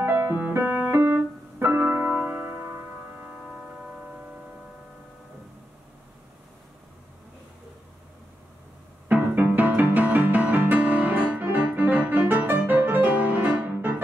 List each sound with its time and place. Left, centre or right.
0.0 s music: right
0.9 s keyboard: right
1.9 s music: right
4.1 s a sound: centre
9.1 s music: right
9.8 s piano: right